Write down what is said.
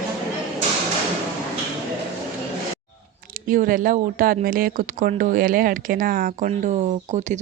ಇವರೆಲ್ಲ ಊಟ ಆದಮೇಲೆ ಕುತ್ಕೊಂಡು ಎಲೆ ಅಡಿಕೆನ ಹಾಕೊಂಡು ಕೂತಿದ್ರು.